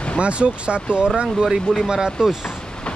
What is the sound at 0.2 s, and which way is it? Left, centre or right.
Speech, right.